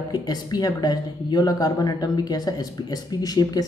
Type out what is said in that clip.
आपके sp hybridised है, ये वाला कार्बन एटम भी कैसा है, sp। sp की शेप कैसी?